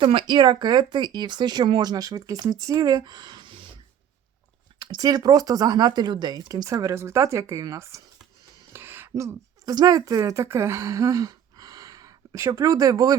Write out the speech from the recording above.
І ракети, і все, що можна, швидкісні цілі. Ціль просто загнати людей. Кінцевий результат який у нас? Ну, ви знаєте, таке, щоб люди були.